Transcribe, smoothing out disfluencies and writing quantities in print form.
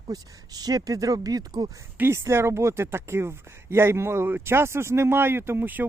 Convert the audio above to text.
Якусь ще підробітку після роботи, так і я й часу ж не маю, тому що.